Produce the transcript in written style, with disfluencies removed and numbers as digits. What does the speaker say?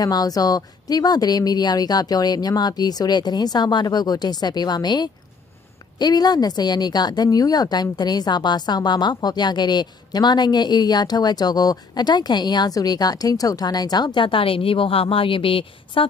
ထမဆုံးပြည်ပသတင်းမီဒီယာတွေကပြောတဲ့မြန်မာပြည်ဆိုတဲ့သတင်းဆောင်းပါးတစ်ပုဒ်ကိုတင်ဆက်ပေးပါမယ်။ဧပြီလ20ရက်နေ့က The New York Times သတင်းစာပါဆောင်းပါးမှာဖော်ပြခဲ့တဲ့မြန်မာနိုင်ငံဧရိယာထက်ဝက်ကျော်ကိုအတိုက်ခံအင်အားစုတွေကထိန်းချုပ်ထားနိုင်ကြောင်းပြသတဲ့မြေပုံဟာမှားယွင်းပြီးစာ